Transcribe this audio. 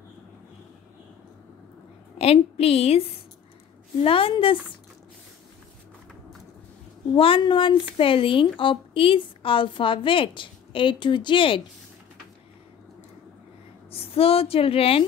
And please learn the one spelling of each alphabet A to Z. So children,